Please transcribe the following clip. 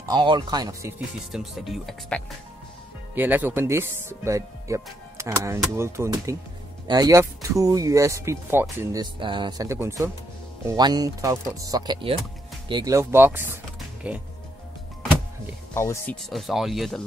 All kind of safety systems that you expect. Okay, let's open this. But yep, dual tone thing. You have two USB ports in this center console. One 12-volt socket here. Okay, glove box. Okay, power seats is all here. The